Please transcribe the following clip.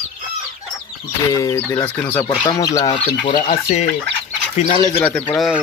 De las que nos apartamos la temporada hace finales de la temporada.